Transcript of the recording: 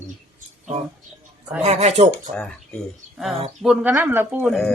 ครับผ้าโชค อ่าตี เออบุญก็นำละปู่นี่